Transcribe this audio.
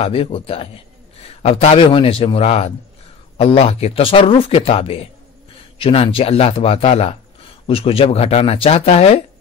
ताबे होता है। अब ताबे होने से मुराद अल्लाह के तसर्रुफ़ के ताबे, चुनांचे अल्लाह तबारक ताला उसको जब घटाना चाहता है।